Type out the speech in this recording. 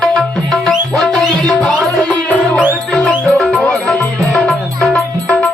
ஒத்தையடி பாதையிலே ஒருத்தி மட்டும் போகையிலே.